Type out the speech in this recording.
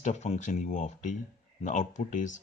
Step function u of t, the output is.